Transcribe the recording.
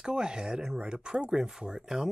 Go ahead and write a program for it. Now I'm